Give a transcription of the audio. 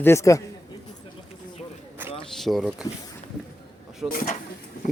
Диска? 40.